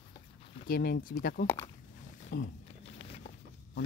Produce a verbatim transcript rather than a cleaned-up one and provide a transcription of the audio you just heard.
イケメンちびたくん。うん。